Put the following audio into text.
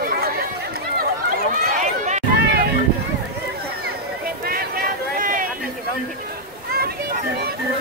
Get back out of the way.